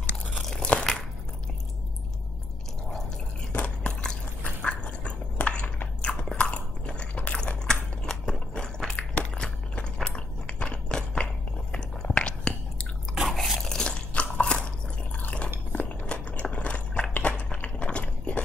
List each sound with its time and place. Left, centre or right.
0.3 s crunch: centre
0.6 s crunch: centre
3.5 s chewing: centre
9.1 s a sound: centre
11.7 s chewing: centre
13.1 s biting: centre
15.2 s chewing: left
15.7 s biting: left